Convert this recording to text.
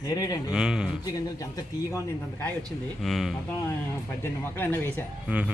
నేరేడండి, మంచి గింజలు ఎంత తీయగా ఉంది, ఇంత కాయ వచ్చింది. మొత్తం 18 మొక్కలు అయినా వేశా.